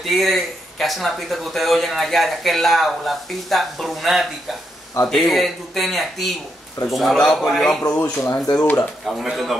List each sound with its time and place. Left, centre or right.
0.0 s speech: centre
8.0 s speech: left
8.5 s speech: left
9.0 s speech: centre